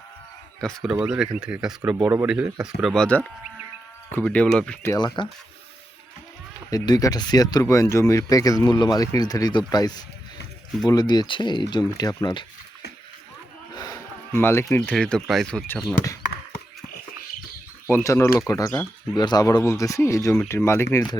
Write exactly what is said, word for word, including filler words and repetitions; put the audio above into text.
কাঁচকুড়া বাজার, এখান থেকে কাঁচকুড়া বড় বাড়ি হয়ে কাঁচকুড়া বাজার, খুবই ডেভেলপ একটি এলাকা। এই দুই কাঠা ছিয়াত্তর পয়েন্ট জমির প্যাকেজ মূল্য মালিক নির্ধারিত প্রাইস বলে দিয়েছে। এই জমিটি আপনার মালিক নির্ধারিত প্রাইস হচ্ছে আপনার পঞ্চান্ন লক্ষ টাকা। ভিউয়ার্স, আবারও বলতেছি, এই জমিটির মালিক নির্ধারিত।